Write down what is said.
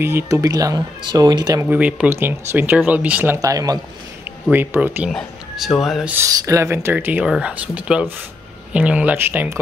Tubig lang. So, hindi tayo mag-whey protein. So, interval beast lang tayo mag-whey protein. So, halos 11:30 or halos 12. Yan yung lunch time ko.